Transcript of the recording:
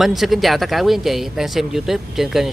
Mình xin kính chào tất cả quý anh chị đang xem YouTube trên kênh.